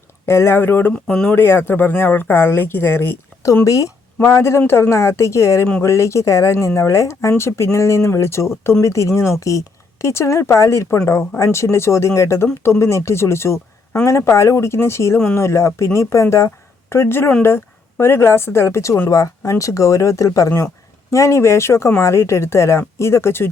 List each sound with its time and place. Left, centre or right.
0.3 s speech: left
0.9 s speech: centre
1.4 s speech: left
3.4 s speech: left